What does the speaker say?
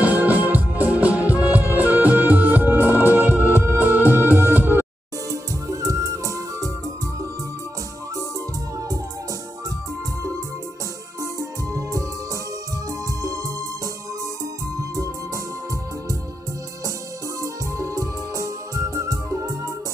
(no speech)